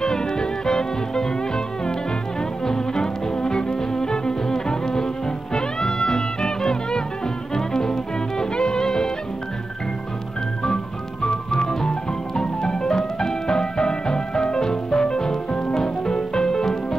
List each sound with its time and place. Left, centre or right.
0.0 s music: left
2.6 s music: centre
11.2 s music: left